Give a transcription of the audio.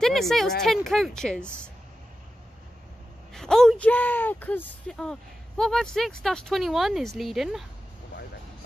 Didn't it say it was 10 coaches? Oh yeah, because 456-21 is leading.